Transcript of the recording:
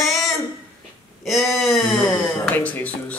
Man. Yeah. Thanks, Jesus.